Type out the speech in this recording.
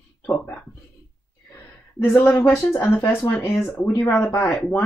talk about. There's 11 questions, and the first one is, would you rather buy one